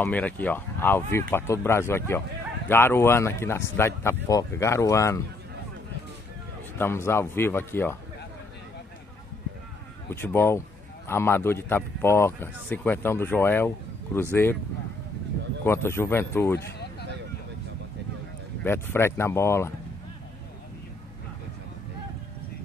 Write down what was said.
Palmeira aqui, ó. Ao vivo para todo o Brasil aqui, ó. Garoando aqui na cidade de Itapipoca, garoando. Estamos ao vivo aqui, ó. Futebol amador de Itapipoca, cinquentão do Joel, Cruzeiro contra Juventude. Beto Frete na bola.